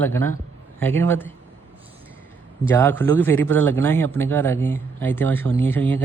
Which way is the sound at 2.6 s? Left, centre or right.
Centre.